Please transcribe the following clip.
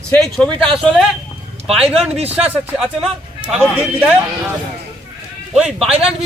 সেই ছবিটা আসলে বাইরন বিশ্বাস আছে না, সাগরদিঘির বিধায়ক, ওই বাইরন।